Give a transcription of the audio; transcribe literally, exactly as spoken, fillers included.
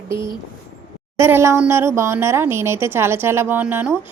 అందరు ఎలా ఉన్నారు? బాగున్నారా? నేనైతే చాలా చాలా బాగున్నాను.